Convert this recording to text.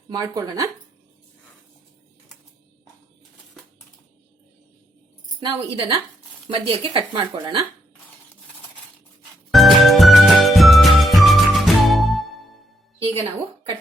ಮಾಡ್ಕೊಳ್ಳೋಣ. ನಾವು ಇದನ್ನ ಮಧ್ಯಕ್ಕೆ ಕಟ್ ಮಾಡ್ಕೊಳ್ಳೋಣ. ಈಗ ನಾವು ಕಟ್